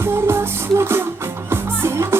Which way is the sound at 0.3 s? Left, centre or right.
Right.